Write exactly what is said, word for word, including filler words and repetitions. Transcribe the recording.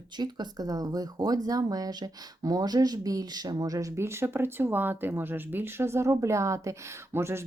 Чітко сказали: виходь за межі, можеш більше, можеш більше працювати, можеш більше заробляти, можеш.